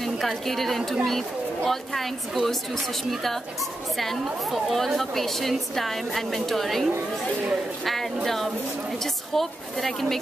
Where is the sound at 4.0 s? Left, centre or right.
Centre.